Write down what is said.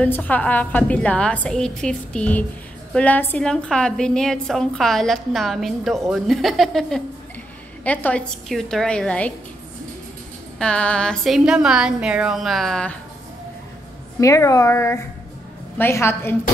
Doon sa kabila, sa 850, wala silang cabinet. So, ang kalat namin doon. Ito, it's cuter. I like. Same naman, merong mirror, may hot and